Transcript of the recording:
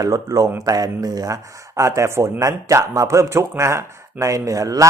ลดลงแต่เหนือแต่ฝนนั้นจะมาเพิ่มชุกนะฮะในเหนือล่